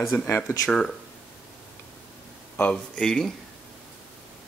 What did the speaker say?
Has an aperture of 80.